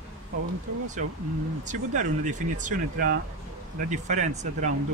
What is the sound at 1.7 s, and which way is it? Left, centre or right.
Speech, right.